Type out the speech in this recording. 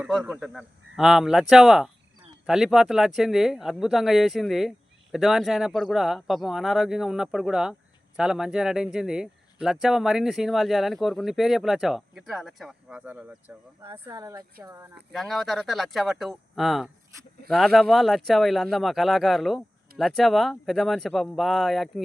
కోరుకుంటున్నాను. లచ్చవ్వ తల్లి పాత్రలు వచ్చింది, అద్భుతంగా చేసింది. పెద్ద మనిషి అయినప్పుడు కూడా పాపం అనారోగ్యంగా ఉన్నప్పుడు కూడా చాలా మంచిగా నటించింది. లచ్చవ్వ మరిన్ని సినిమాలు చేయాలని కోరుకుంది. నీ పేరు చెప్పు లచ్చవ్వ. గిట్రా లచ్చవ్వ. వాసాల లచ్చవ్వ. వాసాల లచ్చవ్వ. గంగవ్వ తర్వాత లచ్చవ్వ 2. రాధవ్వ, లచ్చవ్వ వీళ్ళందరూ మా కళాకారులు. లచ్చవ్వ పెద్ద మనిషి పాపం బాగా యాక్టింగ్.